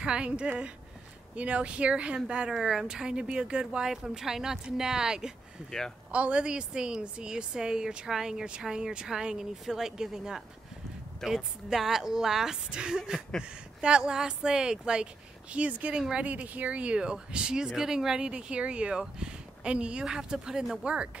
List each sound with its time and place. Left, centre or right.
0.0 s speech: centre
2.5 s speech: centre
5.7 s speech: centre
6.1 s speech: right; by 20.8 s centre
20.8 s speech: right